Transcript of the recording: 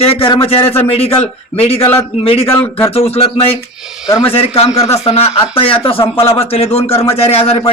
ते कर्मचाऱ्याचा मेडिकल खर्च उचलत नाही. कर्मचारी काम करत असताना आता याचा संपाला बसलेले दोन कर्मचारी आजारी पडले.